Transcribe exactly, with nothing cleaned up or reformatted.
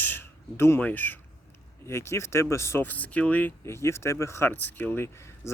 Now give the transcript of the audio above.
Думаєш, які в тебе софт-скіли, які в тебе хард-скіли.